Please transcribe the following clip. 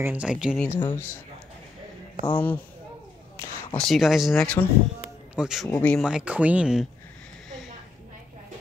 I do need those. I'll see you guys in the next one, which will be my queen.